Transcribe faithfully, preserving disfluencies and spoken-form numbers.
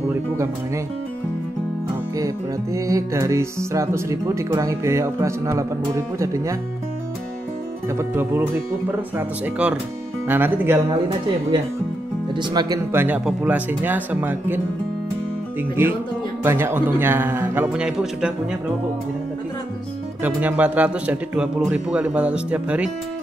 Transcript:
Ribu gampangnya. Oke, berarti dari seratus ribu dikurangi biaya operasional delapan puluh ribu, jadinya dapat dua puluh ribu per seratus ekor. Nah, nanti tinggal ngalin aja ya, Bu, ya. Jadi semakin banyak populasinya, semakin tinggi banyak untungnya. Banyak untungnya. Kalau punya Ibu sudah punya berapa, Bu? Jenengan tadi? empat ratus. Udah punya empat ratus, jadi dua puluh ribu kali empat ratus tiap hari.